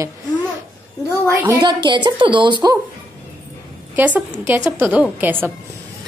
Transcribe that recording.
दो भाई। हमजा केचप तो दो उसको, केचप तो दो, केचप।